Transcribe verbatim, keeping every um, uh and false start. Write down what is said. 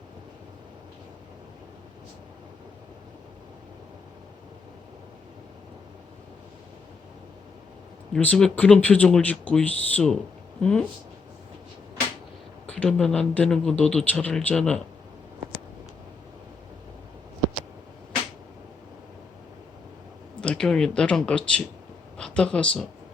요새 왜 그런 표정을 짓고 있어? 응? 그러면 안 되는 거 너도 잘 알잖아. 나경이 나랑 같이 바다 가서.